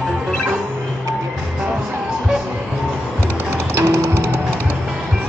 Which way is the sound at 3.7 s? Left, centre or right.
Right.